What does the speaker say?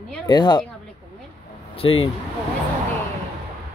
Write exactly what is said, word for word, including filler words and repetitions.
Esa... Hablé con él. Sí. Con eso de...